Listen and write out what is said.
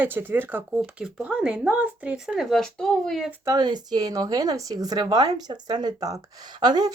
Четвірка кубків, поганий настрій, все не влаштовує, встали не з тієї ноги, на всіх зриваємося, все не так. Але